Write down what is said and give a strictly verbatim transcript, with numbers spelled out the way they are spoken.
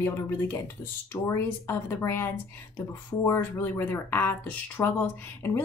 Be able to really get into the stories of the brands, the befores, really where they're at, the struggles, and really